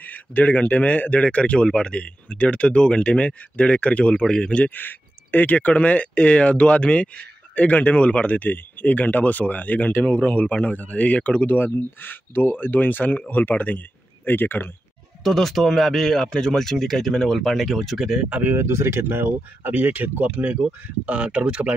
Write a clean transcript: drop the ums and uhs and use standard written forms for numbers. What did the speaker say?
1.5 घंटे में 1.5 एकड़ के होल पाड़ दिए। 1.5 से 2 घंटे में 1.5 एकड़ के होल पड़ गए। मुझे 1 एकड़ में दो आदमी 1 घंटे में होल पाड़ देते हैं। 1 घंटा बस होगा, 1 घंटे में पूरा होल पाड़ना हो जाता है। 1 एकड़ को दो इंसान होल पाड़ देंगे 1 एकड़ में। तो दोस्तों, मैं अभी अपने जो मल्चिंग दिखाई थी मैंने, होल पाड़ने के हो चुके थे। अभी मैं दूसरे खेत में आया हूँ। अभी ये खेत को अपने को तरबूज का प्लांट।